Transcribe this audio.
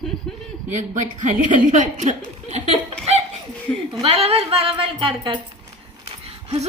एक बट खाली आली वाटत. बरोबर बरोबर, काढ काढ. हसू.